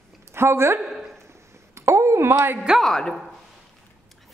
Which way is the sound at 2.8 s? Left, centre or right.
Centre.